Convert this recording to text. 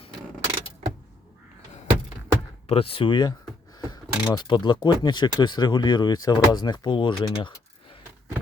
Працює. У нас подлокотничок, то есть регулюється в різних положеннях.